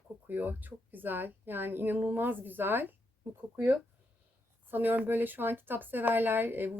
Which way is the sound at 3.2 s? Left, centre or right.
Right.